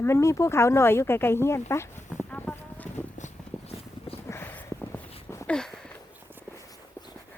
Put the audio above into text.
มันมีภูเขาหน่อยอยู่ไกลๆเฮียนปะ เอาไป